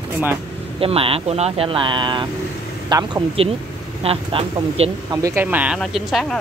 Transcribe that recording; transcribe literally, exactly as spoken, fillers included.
Nhưng mà cái mã của nó sẽ là tám không chín ha, tám không chín. Không biết cái mã nó chính xác nó.